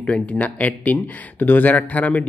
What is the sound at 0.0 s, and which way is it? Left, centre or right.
Speech, centre.